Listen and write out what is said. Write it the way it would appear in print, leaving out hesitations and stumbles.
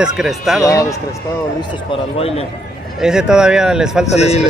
Descrestado, ya ¿no? Descrestado, listos para el baile. Ese todavía les falta descrestar.